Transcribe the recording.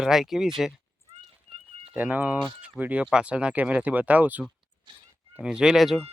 રાઈ કેવી છે તેનો વિડીયો પાછળના કેમેરાથી બતાવું છું, તમે જોઈ લેજો.